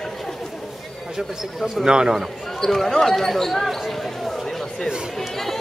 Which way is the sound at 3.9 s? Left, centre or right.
Centre.